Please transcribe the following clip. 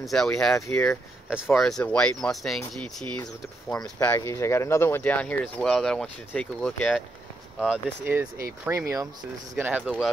That we have here as far as the white Mustang GTs with the performance package. I got another one down here as well that I want you to take a look at. This is a premium, so this is going to have the